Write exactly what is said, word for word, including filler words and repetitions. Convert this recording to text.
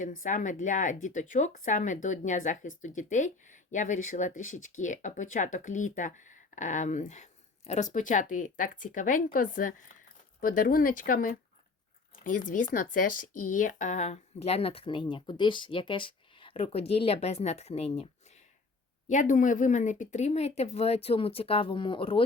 Саме для діточок, саме до Дня захисту дітей. Я вирішила трішечки початок літа ем, розпочати так цікавенько з подаруночками. І, звісно, це ж і е, для натхнення. Куди ж, яке ж рукоділля без натхнення? Я думаю, ви мене підтримаєте в цьому цікавому розділі.